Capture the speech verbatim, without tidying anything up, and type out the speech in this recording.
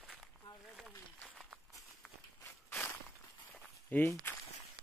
Y.